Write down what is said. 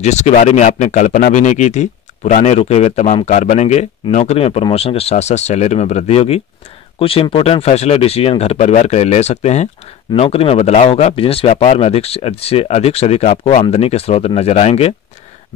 जिसके बारे में आपने कल्पना भी नहीं की थी। पुराने रुके हुए तमाम कार्य बनेंगे। नौकरी में प्रमोशन के साथ साथ सैलरी में वृद्धि होगी। कुछ इंपॉर्टेंट फैसले डिसीजन घर परिवार के लिए ले सकते हैं। नौकरी में बदलाव होगा। बिजनेस व्यापार में अधिक से अधिक आपको आमदनी के स्रोत नजर आएंगे।